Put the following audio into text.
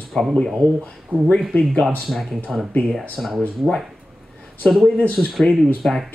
Probably a whole great big gobsmacking ton of BS, and I was right. So the way this was created was back